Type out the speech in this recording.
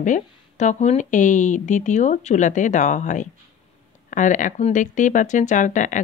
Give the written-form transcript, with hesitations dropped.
তখন এই দ্বিতীয় চুলাতে দেওয়া হয়। আর এখন দেখতেই পাচ্ছেন চালটা।